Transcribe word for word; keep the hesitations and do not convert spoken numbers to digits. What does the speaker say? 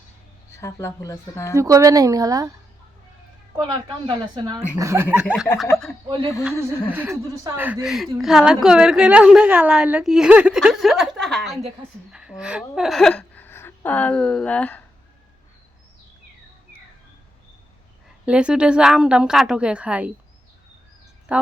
শাপলা ফুল আছে না? কিছু কবে নাই খালা? কলার কান্দাল আছে না, ওলে গুজু গুজুর গুটি তুদুর চাউল দিয়ে। খালা কবের কইলাম না, খালা হইলো কি কইতেছে? আনতে খাসি। আল্লাহ, লেচু টেচু আম টাম কাটকে খাই।